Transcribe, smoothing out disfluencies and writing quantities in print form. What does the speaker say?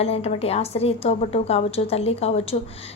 ఆ స్త్రీ తోబుట్టువు కావచ్చు, తల్లి కావచ్చు.